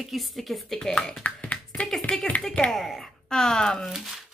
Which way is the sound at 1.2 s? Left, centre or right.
Left.